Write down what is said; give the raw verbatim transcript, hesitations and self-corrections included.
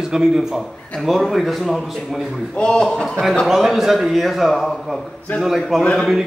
Is coming to Imphal, and moreover, he doesn't know how to speak Manipuri. Oh. And the problem is that he has a, a you know, like problem communicating.